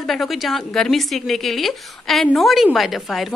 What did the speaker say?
बैठोगे जहाँ गर्मी सेकने के लिए, and nodding by the fire.